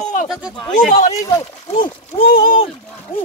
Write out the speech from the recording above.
ও বাবা রে, ও ও।